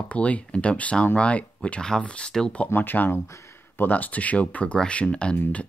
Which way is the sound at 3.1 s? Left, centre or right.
Left.